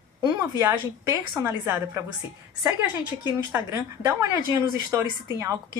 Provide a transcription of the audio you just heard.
Uma viagem personalizada para você. Segue a gente aqui no Instagram, dá uma olhadinha nos stories se tem algo que